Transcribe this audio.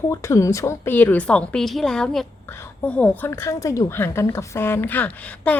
พูดถึงช่วงปีหรือ 2 ปีที่แล้วเนี่ย โอ้โห ค่อนข้างจะอยู่ห่างกันกับแฟนค่ะ แต่